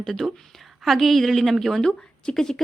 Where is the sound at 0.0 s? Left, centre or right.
Centre.